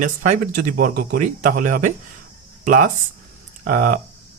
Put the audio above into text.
-5-এর যদি বর্গ করি তাহলে হবে প্লাস।